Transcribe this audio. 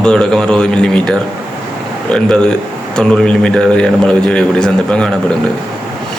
50 தொடக்கம் 60 millimetre, 80 90 millimetre வரையான மழை வீச்சு பெய்யக்கூடிய சந்தர்ப்பம் காணப்படுகின்றது.